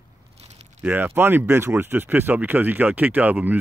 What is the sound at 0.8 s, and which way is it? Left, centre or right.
Speech, right.